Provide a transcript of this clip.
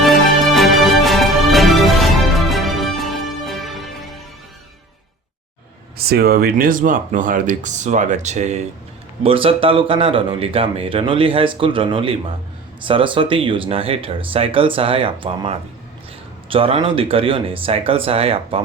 સેવાવીર ન્યૂઝમાં આપનું હાર્દિક સ્વાગત છે. બોરસદ તાલુકાના રનોલી ગામે રનોલી હાઈસ્કૂલ રનોલીમાં સરસ્વતી યોજના હેઠળ સાયકલ સહાય આપવામાં આવી. 94 દીકરીઓને સાયકલ સહાય આપવામાં.